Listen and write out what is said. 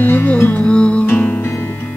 (no speech)